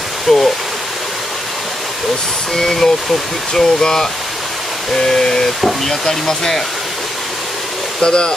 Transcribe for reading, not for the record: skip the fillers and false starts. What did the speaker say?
とオスの特徴が、見当たりません。ただ。